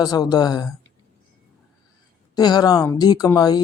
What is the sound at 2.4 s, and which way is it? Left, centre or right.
A woman's voice, centre.